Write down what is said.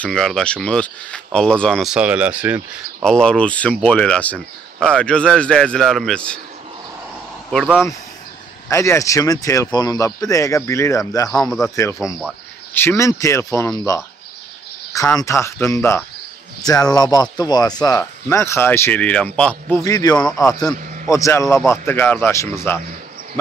Qardaşımız. Allah canı sağ eləsin. Allah ruzisini bol eləsin. Hə, gözəl izləyicilərimiz. Buradan əgər kimin telefonunda, bir dəqiqə bilirəm də, hamıda telefon var. Kimin telefonunda, kontaktında Cəlilabadlı varsa, mən xahiş eləyirəm, bax bu videonu atın o Cəlilabadlı qardaşımıza.